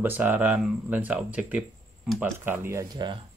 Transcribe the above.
Besaran lensa objektif 4 kali aja.